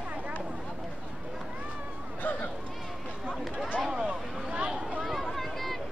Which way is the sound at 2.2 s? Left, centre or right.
Left.